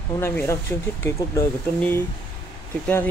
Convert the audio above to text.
Hôm nay mình đã đọc chương thiết kế cuộc đời của Tony. Thực ra thì.